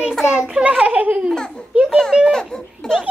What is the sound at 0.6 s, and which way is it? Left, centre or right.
Speech, right.